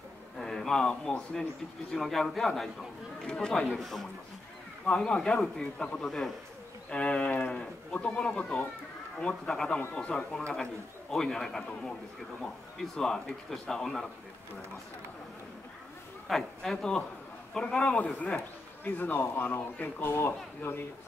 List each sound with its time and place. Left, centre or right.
0.4 s a man's voice: centre
3.7 s a man's voice: centre
4.8 s a man's voice: centre
6.0 s a man's voice: centre
6.9 s speech: centre
9.3 s a man's voice: centre
16.3 s speech: centre; by 18.4 s left
18.9 s speech: left